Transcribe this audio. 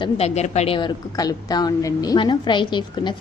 దగ్గర పడే వరకు కలుపుతూ ఉండండి. మనం ఫ్రై చేసుకున్న